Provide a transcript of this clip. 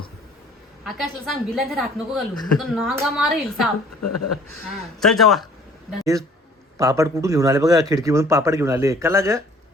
आकाशला सांग, बिलांच्या हात नको घालू, तो नांगा मारेल साप. हा. चल जावा. हे पापड कुठून घेऊन आले बघा, खिडकीमधून पापड घेऊन आले. कला ग.